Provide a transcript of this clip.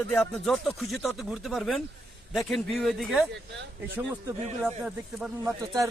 দিয়ে আপনি যত খুশি তত ঘুরতে পারবেন। দেখেন ভিউ এদিকে, এই সমস্ত ভিউগুলো আপনারা দেখতে পারবেন মাত্র 4।